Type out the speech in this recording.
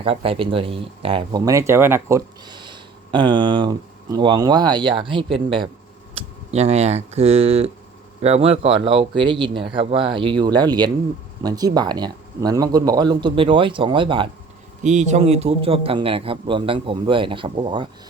ครับกลายเป็นตัวนี้ แต่ผมไม่แน่ใจว่าอนาคต หวังว่าอยากให้เป็นแบบ ยังไงอ่ะคือ เราเมื่อก่อนเราเคยได้ยินเนี่ยนะครับ ว่าอยู่ๆแล้วเหรียญเหมือนชิบะเนี่ยเหมือนบางคนบอกว่าลงทุนไป100-200 บาท ที่ช่อง YouTube ชอบทำกันนะครับ รวมทั้งผมด้วยนะครับ ก็บอกว่า